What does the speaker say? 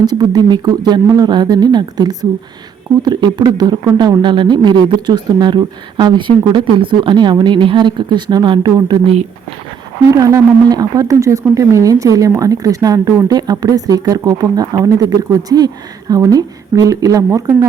మంచి బుద్ధి మీకు జన్మలో రాదని నాకు తెలుసు. కూతురు ఎప్పుడు దొరకకుండా ఉండాలని మీరు ఎదురు చూస్తున్నారు, ఆ విషయం కూడా తెలుసు అని అవని నిహారిక కృష్ణను అంటూ ఉంటుంది. మీరు అలా మమ్మల్ని అపార్థం చేసుకుంటే మేమేం చేయలేము అని కృష్ణ అంటూ ఉంటే అప్పుడే శ్రీకర్ కోపంగా అవని దగ్గరికి వచ్చి, అవని వీళ్ళు ఇలా మూర్ఖంగా